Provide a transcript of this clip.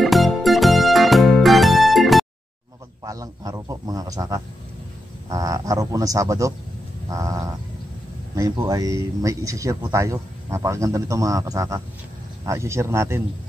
Mapagpalang araw po mga kasaka. Araw po ng Sabado. Ngayon po ay may i-share po tayo. Napakaganda nito mga kasaka. I-share natin.